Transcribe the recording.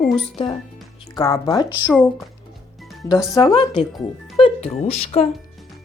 Капуста й кабачок. До салатику петрушка.